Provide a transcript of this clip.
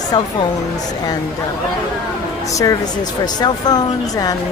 Cell phones and services for cell phones and